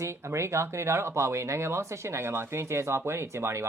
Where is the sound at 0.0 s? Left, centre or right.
Right.